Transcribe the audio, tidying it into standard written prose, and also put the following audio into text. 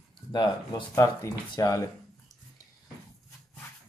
Dallo start iniziale.